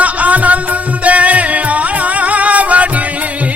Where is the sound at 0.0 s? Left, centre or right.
Right.